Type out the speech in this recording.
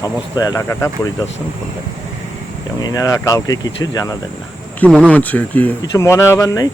সমস্ত এলাকাটা পরিদর্শন করবেন এবং এনারা কাউকে কিছু জানাবেন না। কি মনে হচ্ছে কি? কিছু মনে হবার নেই।